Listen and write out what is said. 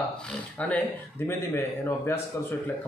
અને ધીમે ધીમે એનો અભ્યાસ કરશો એટલે.